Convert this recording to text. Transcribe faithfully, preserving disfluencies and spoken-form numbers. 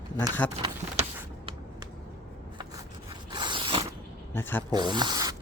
นะครับ นะครับผม